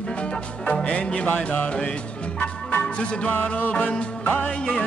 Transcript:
En jy waai daaruit, soos 'n dwarrelwind, waai jy.